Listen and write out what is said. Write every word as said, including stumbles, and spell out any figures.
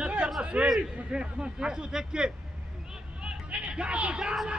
करना सुहेल, आशु देख के।